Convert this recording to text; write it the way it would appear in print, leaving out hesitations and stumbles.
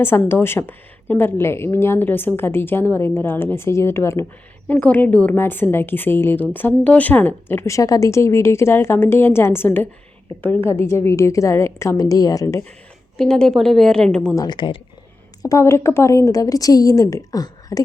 സന്തോഷം. ഞാൻ പറഞ്ഞില്ലേ, മിനിഞ്ഞാന്നൊരു ദിവസം ഖദീജ എന്ന് പറയുന്ന ഒരാൾ മെസ്സേജ് ചെയ്തിട്ട് പറഞ്ഞു, ഞാൻ കുറേ ഡോർ മാറ്റ്സ് ഉണ്ടാക്കി സെയിൽ ചെയ്തു. സന്തോഷമാണ്. ഒരു പക്ഷേ ആ ഖദീജ ഈ വീഡിയോയ്ക്ക് താഴെ കമൻറ്റ് ചെയ്യാൻ ചാൻസ് ഉണ്ട്. എപ്പോഴും ഖദീജ വീഡിയോയ്ക്ക് താഴെ കമൻറ്റ് ചെയ്യാറുണ്ട്. പിന്നെ അതേപോലെ വേറെ 2-3 ആൾക്കാർ. അപ്പോൾ അവരൊക്കെ പറയുന്നത് അവർ ചെയ്യുന്നുണ്ട്. അത്.